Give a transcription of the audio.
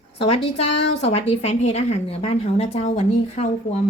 สวัสดีเจ้า สวัสดีแฟนเพจอาหารเหนือบ้านเฮานะเจ้า วันนี้เข้าครัวม